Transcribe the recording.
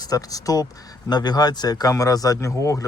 Старт-стоп, навігація, камера заднього огляду.